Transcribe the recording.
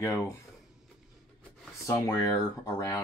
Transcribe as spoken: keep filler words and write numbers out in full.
Go somewhere around.